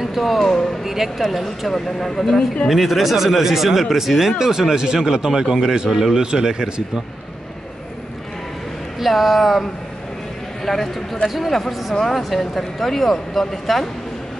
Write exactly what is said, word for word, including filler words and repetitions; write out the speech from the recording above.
Directo en la lucha contra el narcotráfico. Ministra, ¿esa es una decisión del presidente o es una decisión que la toma el Congreso, el uso del ejército? La, la reestructuración de las Fuerzas Armadas en el territorio donde están.